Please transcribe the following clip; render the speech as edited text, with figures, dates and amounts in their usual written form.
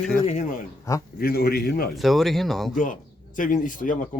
Він оригінальний. А? Він оригінальний. Це оригінал. Да. Це він і стояв на.